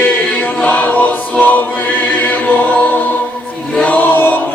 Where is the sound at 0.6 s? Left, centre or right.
Left.